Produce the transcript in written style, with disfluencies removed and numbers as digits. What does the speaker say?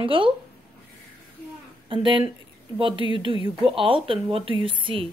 Jungle? Yeah. And then what do you do? You go out and what do you see?